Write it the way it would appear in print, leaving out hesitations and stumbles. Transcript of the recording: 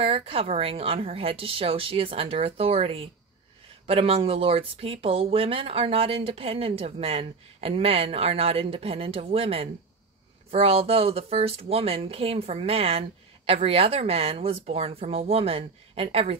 Wear a covering on her head to show she is under authority. But among the Lord's people, women are not independent of men, and men are not independent of women. For although the first woman came from man, every other man was born from a woman, and everything.